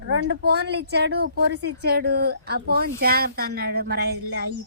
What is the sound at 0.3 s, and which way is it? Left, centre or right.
A woman's voice, right.